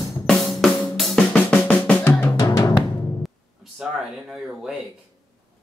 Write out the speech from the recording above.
I'm sorry, I didn't know you were awake.